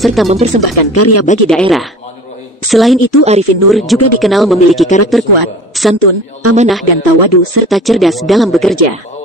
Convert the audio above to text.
Serta mempersembahkan karya bagi daerah. Selain itu, Arifin Noor juga dikenal memiliki karakter kuat, santun, amanah dan tawadu serta cerdas dalam bekerja.